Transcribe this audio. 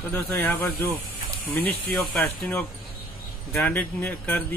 तो दोस्तों यहाँ पर जो ministry of casting of granted ने कर।